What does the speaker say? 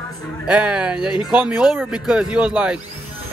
And he called me over because he was like,